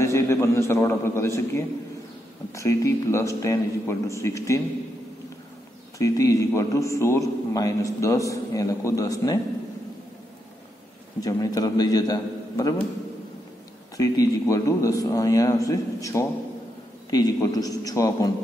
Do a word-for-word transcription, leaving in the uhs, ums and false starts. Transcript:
છે એટલે બંને સરવાળો આપણે કરી શકીએ. Three t plus ten is equal to sixteen. Three t is equal to સોળ માઇનસ દસ. અહીંયા લખો, દસને જમણી તરફ લઈ જતા, બરાબર? Three t is equal to દસ, અહીંયા આવશે છ. T is equal to છ અપોન.